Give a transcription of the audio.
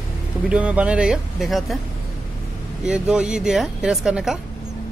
तो वीडियो में बने रहिए, दिखाते हैं। ये दो ये दिया है प्रेस करने का।